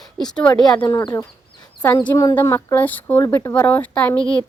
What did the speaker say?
ಇಷ್ಟು ವಡಿ ಅದು ನೋಡ್ರಿ. ಸಂಜೆ ಮುಂದೆ ಮಕ್ಕಳು ಸ್ಕೂಲ್ ಬಿಟ್ಟು ಬರೋ ಟೈಮಿಗೆ.